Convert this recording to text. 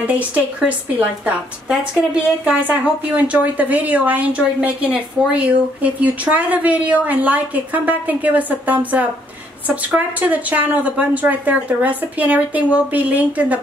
And they stay crispy like that. That's going to be it, guys. I hope you enjoyed the video. I enjoyed making it for you. If you try the video and like it, come back and give us a thumbs up. Subscribe to the channel. The button's right there. The recipe and everything will be linked in the